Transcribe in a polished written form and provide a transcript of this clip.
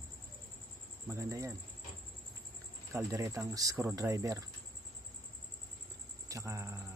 Maganda yan. Kalderetang screwdriver. Tsaka